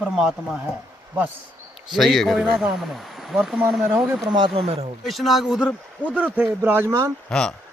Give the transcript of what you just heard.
परमात्मा है, बस सही है। कोई ना काम नहीं, वर्तमान में रहोगे परमात्मा में रहोगे। शेषनाग उधर उधर थे विराजमान। हाँ।